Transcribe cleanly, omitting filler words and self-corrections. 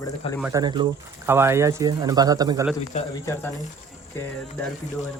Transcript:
આપણે તો ખાલી મટન એટલું ખાવા આવ્યા છીએ અને પાછા તમે ગલત વિચારતા નહીં કે દારૂ પીધો હોય.